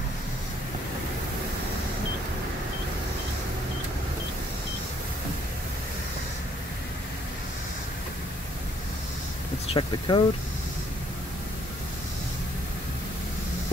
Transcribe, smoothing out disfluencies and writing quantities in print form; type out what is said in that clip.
Let's check the code.